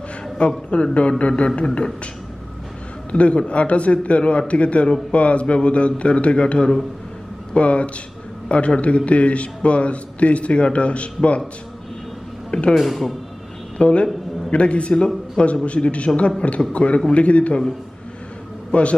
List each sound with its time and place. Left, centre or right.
0.4 s speech: left
3.1 s a man's voice: left
12.4 s speech: left
12.7 s speech: centre
13.7 s a man's voice: left
18.7 s a man's voice: left